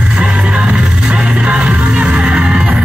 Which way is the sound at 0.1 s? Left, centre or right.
Centre.